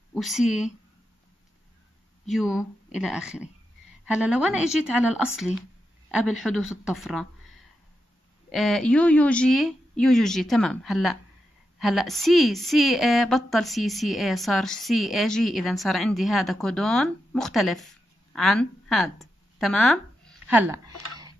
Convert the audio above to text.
و C U إلى آخره. هلا لو أنا إجيت على الأصلي قبل حدوث الطفرة، U U G U U G، تمام. هلا C C A بطل C C A، صار C A G، إذا صار عندي هذا كودون مختلف عن هذا، تمام. هلا.